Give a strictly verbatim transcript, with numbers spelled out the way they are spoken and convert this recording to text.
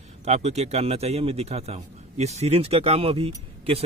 तो आपको क्या करना चाहिए मैं दिखाता हूँ। ये सिरिंज का काम अभी कैसे।